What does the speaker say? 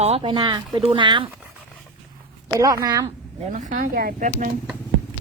ไปนา ไปดูน้ำ ไปเลาะน้ำเดี๋ยวนะคะ ยายแป๊บนึง